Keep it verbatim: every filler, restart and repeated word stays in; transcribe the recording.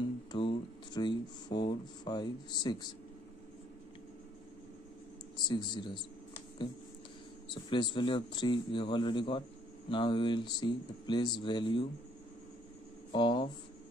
Two, three, four, five, six, six zeros. Okay, so place value of three we have already got. Now we will see the place value of.